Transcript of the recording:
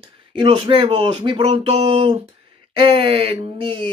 Y nos vemos muy pronto en mi